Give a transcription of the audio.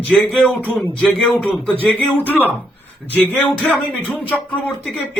জেগে উঠুন, জেগে উঠুন। তো জেগে উঠলাম, জেগে উঠে আমি মিঠুন চক্রবর্তীকে।